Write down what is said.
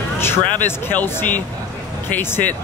Travis Kelce case hit.